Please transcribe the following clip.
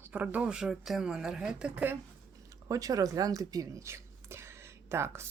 Продовжую тему енергетики. Хочу розглянути північ. Так,